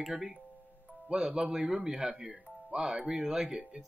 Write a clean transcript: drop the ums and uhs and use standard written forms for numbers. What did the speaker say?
Kirby. What a lovely room you have here. Wow, I really like it. It's